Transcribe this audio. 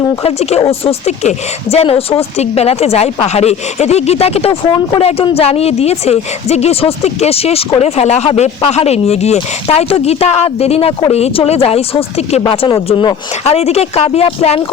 মুখার্জিকে ও স্বস্তিককে যেন স্বস্তিক বেড়াতে যায় পাহাড়ে। এদিকে গীতাকে তো ফোন করে একজন জানিয়ে দিয়েছে যে গিয়ে স্বস্তিককে শেষ করে ফেলা হবে পাহাড়ে নিয়ে গিয়ে। তাই তো গীতা আর দেরি না করে চলে যায় স্বস্তিককে বাঁচানোর জন্য। আর এদিকে কাবিয়া প্ল্যান।